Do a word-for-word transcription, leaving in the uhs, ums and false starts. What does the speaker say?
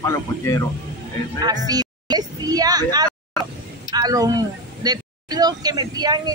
Para los cocheros. Ese Así decía a, a los detenidos que metían.